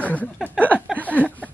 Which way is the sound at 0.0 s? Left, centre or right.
Left.